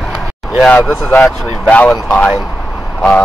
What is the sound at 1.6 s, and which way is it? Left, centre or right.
Speech, centre.